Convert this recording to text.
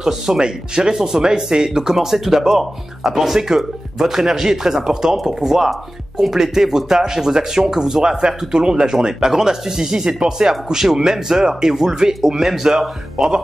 Sommeil. Gérer son sommeil, c'est de commencer tout d'abord à penser que votre énergie est très importante pour pouvoir compléter vos tâches et vos actions que vous aurez à faire tout au long de la journée. La grande astuce ici, c'est de penser à vous coucher aux mêmes heures et vous lever aux mêmes heures pour avoir